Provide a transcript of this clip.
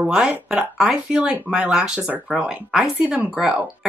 what, but I feel like my lashes are growing. I see them grow. I